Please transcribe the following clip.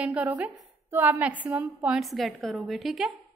करोगे तो आप maximum points gate करोगे, ठीक है।